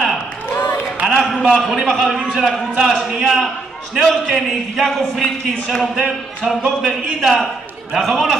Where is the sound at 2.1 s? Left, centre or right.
Centre.